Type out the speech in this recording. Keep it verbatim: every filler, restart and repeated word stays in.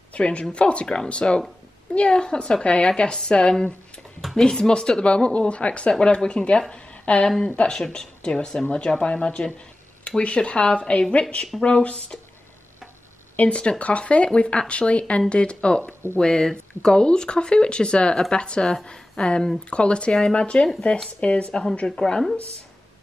three hundred and forty grams. So yeah, that's okay. I guess um, needs must at the moment. We'll accept whatever we can get. Um, that should do a similar job, I imagine. We should have a rich roast instant coffee. We've actually ended up with gold coffee, which is a, a better um, quality, I imagine. This is a hundred grams.